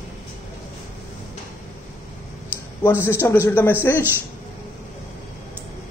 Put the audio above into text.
Once the system receives the message,